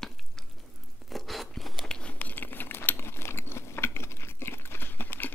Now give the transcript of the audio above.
(no speech)